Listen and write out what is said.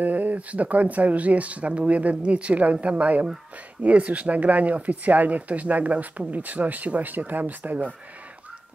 Czy do końca już jest, czy tam był jeden dni, czy ile oni tam mają. Jest już nagranie oficjalnie, ktoś nagrał z publiczności właśnie tam z tego.